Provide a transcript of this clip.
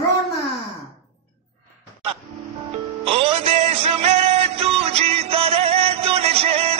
Rona. ओ देश मेरे तू जीता रे, तूने शेर।